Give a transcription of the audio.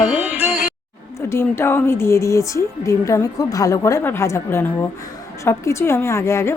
তো ডিমটাও আমি দিয়ে দিয়েছি। ডিমটা আমি খুব ভালো করে এবার ভাজা করে নেব। সব কিছুই আমি আগে আগে।